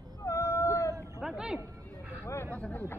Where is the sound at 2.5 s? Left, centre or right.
Centre.